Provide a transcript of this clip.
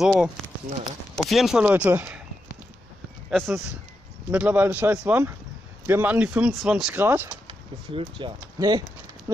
So, auf jeden Fall, Leute. Es ist mittlerweile scheiß warm. Wir haben an die 25 Grad. Gefühlt, ja. Nee.